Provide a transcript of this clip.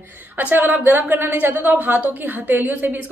अच्छा, अगर आप गर्म करना नहीं चाहते तो आप हाथों की हथेलियों से भी इसको।